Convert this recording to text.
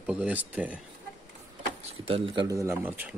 Poder quitar el cable de la marcha.